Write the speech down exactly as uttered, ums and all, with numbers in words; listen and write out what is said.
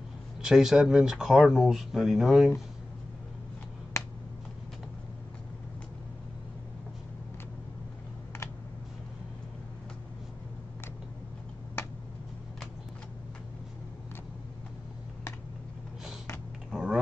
Chase Edmonds, Cardinals, ninety-nine. All